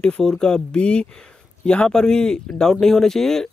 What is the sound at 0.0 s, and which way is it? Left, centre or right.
Speech, centre.